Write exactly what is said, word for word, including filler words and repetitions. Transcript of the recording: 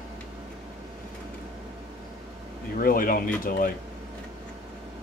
You really don't need to like